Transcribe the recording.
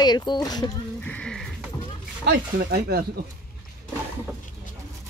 Y el jugo. Ay, se me cae un pedacito.